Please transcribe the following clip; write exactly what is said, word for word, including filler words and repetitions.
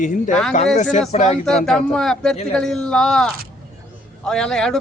ಈ ಹಿಂದೆ ಕಾಂಗ್ರೆಸ್ ಕಾಂಗ್ರೆಸ್ಸಿನ ಸ್ವಂತ ಸೇರ್ಪಡೆ ಆಗಿದ್ರು ಅಂತ ತಮ್ಮ ಅಭ್ಯರ್ಥಿಗಳಿಲ್ಲ. ಅವೆಲ್ಲ ಎರಡು.